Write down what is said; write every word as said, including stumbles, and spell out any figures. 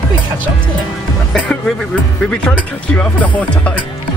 We catch up to them. we, we, we, we've been trying to catch you up for the whole time.